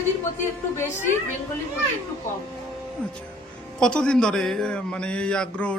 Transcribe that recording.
প্রতি একটু বেশি, বেঙ্গলির প্রতি একটু কম। আচ্ছা, কতদিন ধরে মানে এই আগ্রহ?